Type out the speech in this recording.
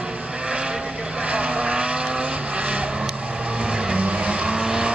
Fix that rig and get it back on track.